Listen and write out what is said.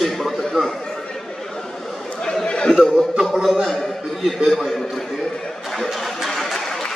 படத்துக்கும் இந்த ஒத்த படம் தான் எனக்கு பெரிய பேர் வாங்கி கொடுத்துருக்கு.